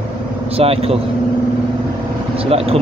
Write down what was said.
Cycle. So that comes.